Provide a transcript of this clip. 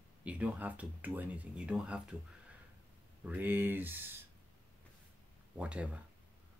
You don't have to do anything. You don't have to raise whatever.